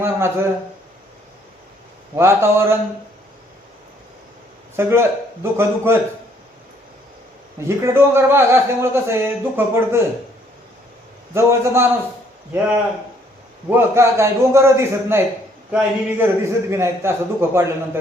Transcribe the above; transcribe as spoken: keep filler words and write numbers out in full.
मरणाचं वातावरण सगळं दुःख दुःखच. इकडे डोंगर भाग असल्यामुळे कसं आहे, दुःख पडतं. जवळचं माणूस ह्या व का काय डोंगर दिसत नाहीत, काय निमी घर दिसत बी नाहीत, असं दुःख पडल्यानंतर.